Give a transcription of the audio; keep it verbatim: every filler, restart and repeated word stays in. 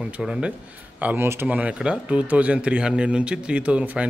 చూడండి, ఆల్మోస్ట్ మనం ఇక్కడ two thousand three hundred నుంచి three thousand five.